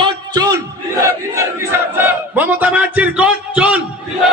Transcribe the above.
গর্জন, মমতা ব্যানার্জির গর্জন।